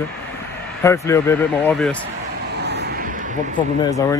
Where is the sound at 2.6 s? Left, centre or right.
Right.